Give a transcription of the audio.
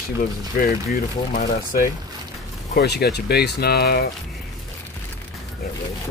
She looks very beautiful, might I say. Of course, you got your bass knob. That right.